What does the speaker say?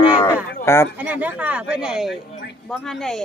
ครับ อันนั้นเด้อค่ะ เพิ่นได้บ่ทันได้